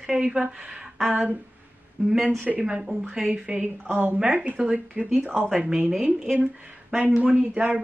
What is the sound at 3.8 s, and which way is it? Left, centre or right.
Speech, right.